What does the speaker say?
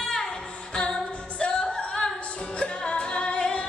I'm so harsh from crying.